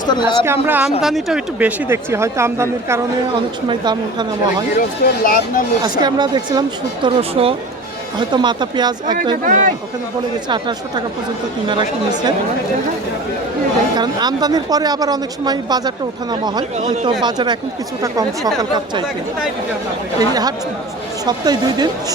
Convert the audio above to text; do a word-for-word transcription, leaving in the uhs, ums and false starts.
আজকে আমরা আমদানিটাও একটু বেশি দেখছি, হয়তো আমদানির কারণে অনেক সময় দাম ওঠানামা হয়। আজকে আমরা দেখছিলাম সতেরোশো, হয়তো মাথা পেঁয়াজ একটা ওখানে বলে গেছে আঠারোশো টাকা পর্যন্ত তিনারা কিনেছেন। কারণ আমদানির পরে আবার অনেক সময় বাজারটা ওঠানামা হয়, হয়তো বাজার এখন কিছুটা কম সকালকার চাইতে। এই হাট সপ্তাহে দুই দিন।